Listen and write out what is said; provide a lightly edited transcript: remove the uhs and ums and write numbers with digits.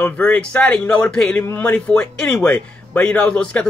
I'm very excited. You know, I would have paid any money for it anyway. But you know, I was a little skeptical.